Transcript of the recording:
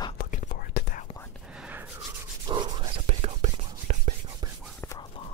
Not looking forward to that one. Ooh, that's a big open wound, a big open wound for a long.